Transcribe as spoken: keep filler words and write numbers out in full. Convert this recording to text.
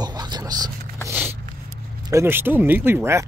Oh my goodness. And they're still neatly wrapped.